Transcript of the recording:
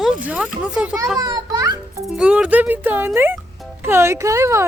Olacak? Nasıl olsa burada bir tane kaykay var.